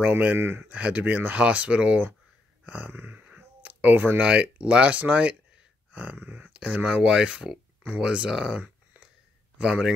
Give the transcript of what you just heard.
Roman had to be in the hospital overnight last night, and then my wife was vomiting.